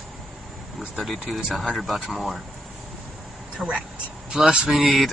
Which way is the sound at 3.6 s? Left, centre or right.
Centre.